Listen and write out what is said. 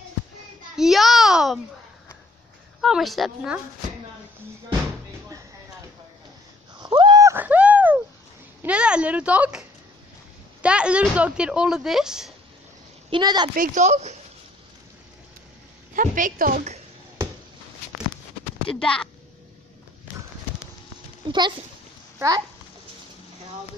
Yum! Oh, my step now. Woohoo! You know that little dog? That little dog did all of this. You know that big dog? That big dog did that. Impressive, right?